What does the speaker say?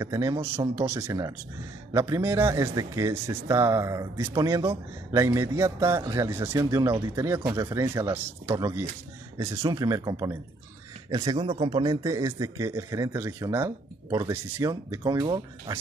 Que tenemos son dos escenarios. La primera es de que se está disponiendo la inmediata realización de una auditoría con referencia a las tornoguías. Ese es un primer componente. El segundo componente es de que el gerente regional, por decisión de Comibol, ha